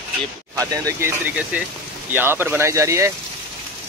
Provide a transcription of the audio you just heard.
ये खाते हैं, देखिए इस तरीके से यहाँ पर बनाई जा रही है।